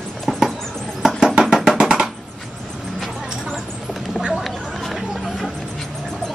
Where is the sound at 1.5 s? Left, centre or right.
Centre.